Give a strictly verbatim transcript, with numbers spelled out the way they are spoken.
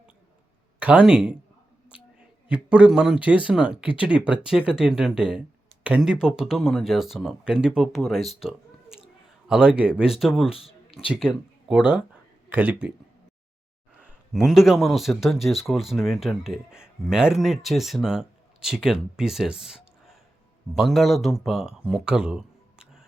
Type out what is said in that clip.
కానీ ఇప్పుడు మనం చేసిన కిచిడి ప్రత్యేకత ఏంటంటే కందిపప్పుతో మనం చేస్తున్నాం, కందిపప్పు రైస్తో, అలాగే వెజిటబుల్స్ చికెన్ కూడా కలిపి. ముందుగా మనం సిద్ధం చేసుకోవాల్సినవి ఏంటంటే మ్యారినేట్ చేసిన చికెన్ పీసెస్, బంగాళాదుంప ముక్కలు.